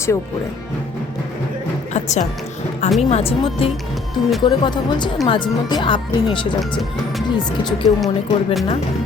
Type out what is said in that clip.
ওপরে। আচ্ছা, আমি মাঝে মধ্যেই তুমি করে কথা বলছি আর মাঝে মধ্যে আপনি এসে যাচ্ছে, প্লিজ কিছু কেউ মনে করবেন না।